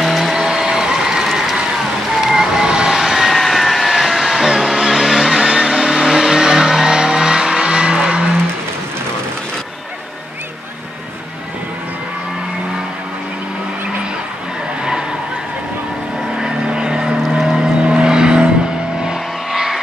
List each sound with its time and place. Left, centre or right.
0.0 s music: centre
2.0 s vehicle: centre
2.9 s vehicle: centre
16.3 s vehicle: centre
19.0 s vehicle: centre